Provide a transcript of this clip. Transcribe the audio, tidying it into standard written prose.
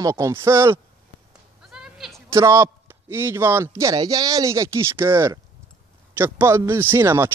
Homokon föl. Trap, így van. Gyere, gyere, elég egy kis kör. Csak színem a.